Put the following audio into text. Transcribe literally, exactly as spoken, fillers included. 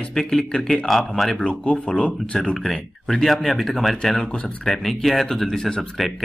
इस पर क्लिक करके आप हमारे ब्लॉग को फॉलो जरूर करें। और यदि आपने अभी तक हमारे चैनल को सब्सक्राइब नहीं किया है तो जल्दी से सब्सक्राइब करें।